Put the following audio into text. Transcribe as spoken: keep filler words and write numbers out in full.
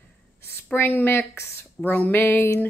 Spring mix, romaine,